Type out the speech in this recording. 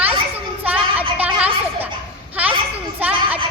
हाच तुमचा अट्टहास होता, हाच तुमचा.